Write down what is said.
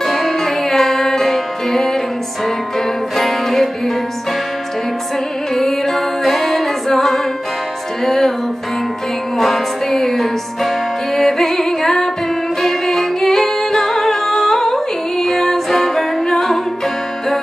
In the attic, getting sick of the abuse, sticks a needle in his arm, still thinking what's the use? Giving up and giving in are all he has ever known.